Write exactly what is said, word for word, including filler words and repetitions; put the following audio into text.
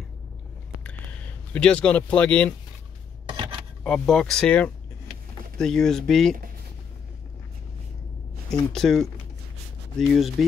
We're just gonna plug in our box here, the U S B into the U S B.